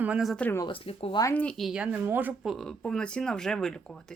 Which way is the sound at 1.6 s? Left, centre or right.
Centre.